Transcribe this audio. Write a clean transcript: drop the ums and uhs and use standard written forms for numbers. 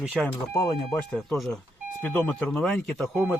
Включаємо запалення, бачите, теж спідометр новенький, тахометр.